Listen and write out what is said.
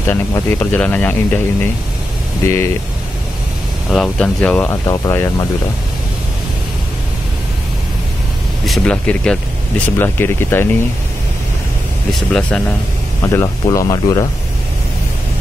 Kita nikmati perjalanan yang indah ini di Lautan Jawa atau perairan Madura. Di sebelah kiri kita ini, di sebelah sana adalah Pulau Madura.